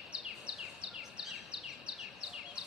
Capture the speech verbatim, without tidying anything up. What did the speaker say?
(no speech)